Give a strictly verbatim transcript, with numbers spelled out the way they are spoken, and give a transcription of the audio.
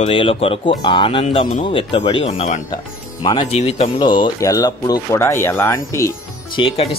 హృదయుల కొరకు ఆనందమును విత్తబడి ఉన్నవంట. మన జీవితంలో ఎల్లప్పుడూ కూడా ఎలాంటి చీకటి